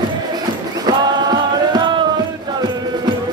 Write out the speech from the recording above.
我らは歌う。